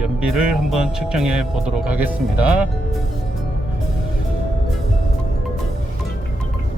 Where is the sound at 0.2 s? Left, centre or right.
Centre.